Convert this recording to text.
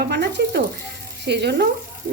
বানাচ্ছি তো সেই জন্য।